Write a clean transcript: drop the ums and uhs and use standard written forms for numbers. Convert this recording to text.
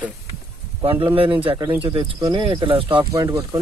కొండల మీద నుంచి ఎక్కడి నుంచో తెచ్చుకొని ఇక్కడ స్టాక్ పాయింట్ కొట్టుకొని.